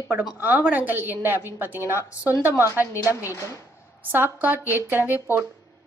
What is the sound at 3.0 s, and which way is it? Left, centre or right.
A woman's voice, right.